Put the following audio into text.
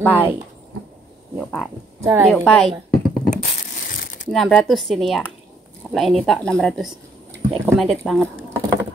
600 600 ini ya. Kalau ini tok 600. Recommended banget.